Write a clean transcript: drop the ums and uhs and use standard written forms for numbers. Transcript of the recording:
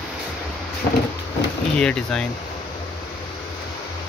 ये डिज़ाइन।